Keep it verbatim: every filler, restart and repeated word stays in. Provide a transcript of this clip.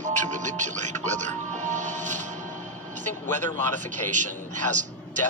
To manipulate weather. I think weather modification has